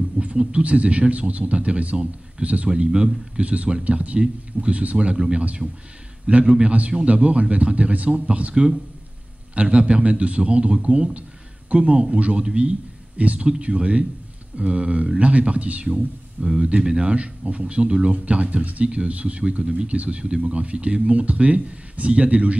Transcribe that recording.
Au fond, toutes ces échelles sont intéressantes, que ce soit l'immeuble, que ce soit le quartier ou que ce soit l'agglomération. L'agglomération, d'abord, elle va être intéressante parce que elle va permettre de se rendre compte comment aujourd'hui est structurée la répartition des ménages en fonction de leurs caractéristiques socio-économiques et socio-démographiques, et montrer s'il y a des logiques.